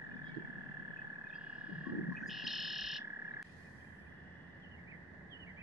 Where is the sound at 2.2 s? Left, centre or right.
Centre.